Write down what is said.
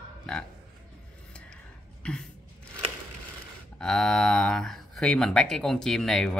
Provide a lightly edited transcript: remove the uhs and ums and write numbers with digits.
Đó. Khi mình bắt cái con chim này.